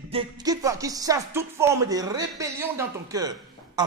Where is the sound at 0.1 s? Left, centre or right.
Centre.